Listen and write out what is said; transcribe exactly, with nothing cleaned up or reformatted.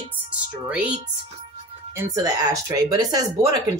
Straight into the ashtray. But it says border control.